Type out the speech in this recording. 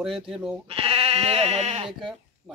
रहे थे लोग। ये हमारी एक।